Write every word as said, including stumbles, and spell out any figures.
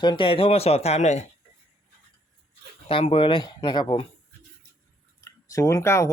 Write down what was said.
สนใจโทรมาสอบถามเลย ตามเบอร์เลยนะครับผม ศูนย์เก้า